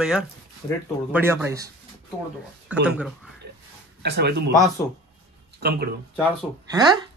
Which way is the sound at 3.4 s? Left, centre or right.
Right.